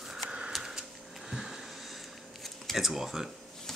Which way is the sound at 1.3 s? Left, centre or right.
Centre.